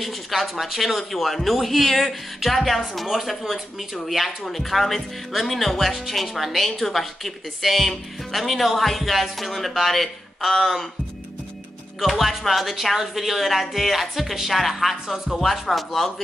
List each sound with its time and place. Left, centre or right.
0.0 s speech: centre
12.2 s speech: centre